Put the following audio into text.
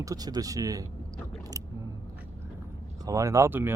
치듯이 가만히 놔두면.